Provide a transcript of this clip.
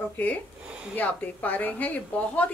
Okay, ये आप देख पा रहे हैं, ये बहुत।